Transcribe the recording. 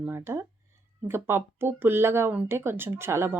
ఇంకా పప్పు పుల్లగా ఉంటే కొంచెం చాలా.